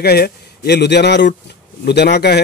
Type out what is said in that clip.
का है, ये लुधियाना रूट, लुधियाना का है।